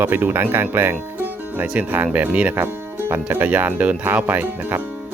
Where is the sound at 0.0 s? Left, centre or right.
Right.